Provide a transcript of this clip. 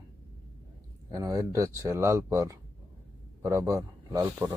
એનો એડ્રેસ છે લાલપર, બરાબર, લાલપર.